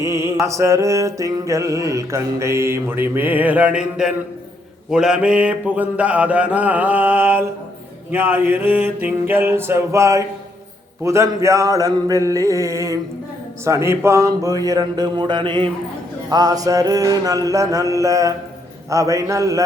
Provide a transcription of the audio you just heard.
அசரு திங்கள் கங்கை முடிமேலணிந்தன் உளமே புகுந்த அதனால் ஞாயிறு திங்கள் செவ்வாய் புதன் வியாழன் வெள்ளி சனி பாம்பு இரண்டு முடனே ஆசரு நல்ல நல்ல அவை நல்ல.